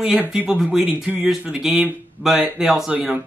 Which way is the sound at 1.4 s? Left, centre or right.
Centre.